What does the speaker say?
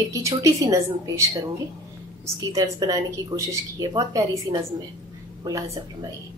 की छोटी सी नज़्म पेश करूंगी, उसकी तर्ज बनाने की कोशिश की है, बहुत प्यारी सी नज़्म है, मुलाहिज़ा फरमाइए।